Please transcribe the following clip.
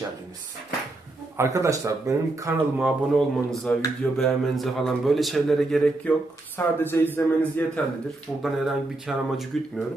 Geldiniz. Arkadaşlar, benim kanalıma abone olmanıza, video beğenmenize falan böyle şeylere gerek yok. Sadece izlemeniz yeterlidir. Buradan herhangi bir kar amacı gütmüyorum.